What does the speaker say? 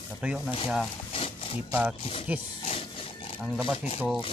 Natuyo na siya, ipakiskis. Ang labas nito.